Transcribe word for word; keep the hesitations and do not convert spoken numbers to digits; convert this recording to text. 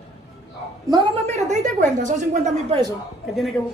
No, no me mires, ¿te diste cuenta? Son cincuenta mil pesos que tiene que buscar.